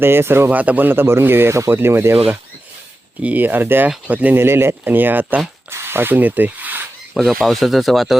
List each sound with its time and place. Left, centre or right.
0.0 s speech: right
0.5 s speech: right
3.2 s speech: right
4.4 s speech: right
5.7 s zipper: right
7.1 s speech: centre